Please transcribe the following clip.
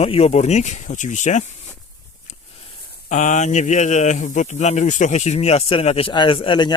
No i obornik, oczywiście. A nie wierzę, bo to dla mnie już trochę się zmienia z celem jakieś ASL, nie